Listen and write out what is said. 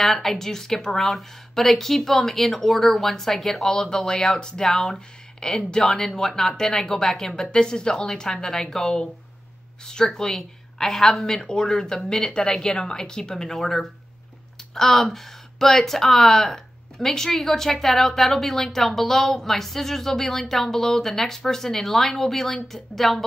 I do skip around, but I keep them in order once I get all of the layouts down and done and whatnot. Then I go back in, but this is the only time that I go strictly. I have them in order. The minute that I get them, I keep them in order. But make sure you go check that out. That'll be linked down below. My scissors will be linked down below. The next person in line will be linked down below.